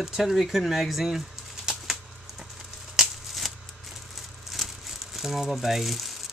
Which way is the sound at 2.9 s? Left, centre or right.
Centre.